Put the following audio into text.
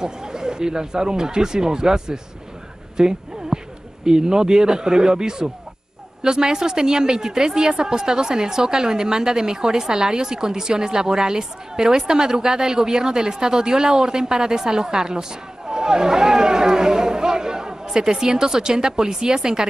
Y lanzaron muchísimos gases, ¿sí? Y no dieron previo aviso. Los maestros tenían 23 días apostados en el Zócalo en demanda de mejores salarios y condiciones laborales, pero esta madrugada el gobierno del estado dio la orden para desalojarlos. 780 policías se encargaron.